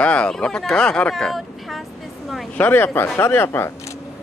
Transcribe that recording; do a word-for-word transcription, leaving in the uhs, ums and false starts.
You are not allowed past this line. Shariapa, Shariapa.